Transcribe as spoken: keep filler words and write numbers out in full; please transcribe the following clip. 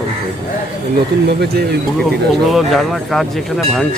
নতুনভাবে যে ওই ওগুলো জানলা কাজ যেখানে ভাঙছে।